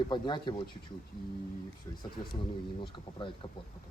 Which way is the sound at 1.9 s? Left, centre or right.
Centre.